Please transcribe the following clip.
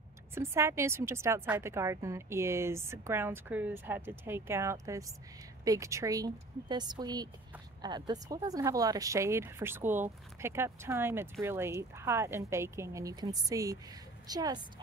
Some sad news from just outside the garden is grounds crews had to take out this big tree this week. The school doesn't have a lot of shade for school pickup time. It's really hot and baking, and you can see just